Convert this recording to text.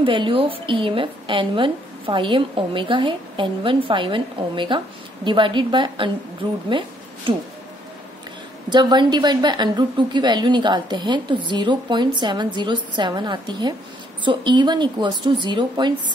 Value of EMF N1 phi m omega है, N1 phi 1 omega divided by root में 2। जब 1 divide by under 2 की value निकालते हैं तो 0.707 आती है। सो E1 equals to 0.